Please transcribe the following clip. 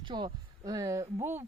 Що був.